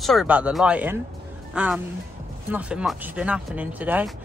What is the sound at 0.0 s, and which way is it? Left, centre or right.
A woman's voice, centre.